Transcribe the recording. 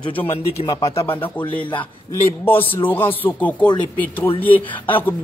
Jojo Mandiki Mapata banda kolela, les boss Laurent Sokoko, le pétrolier.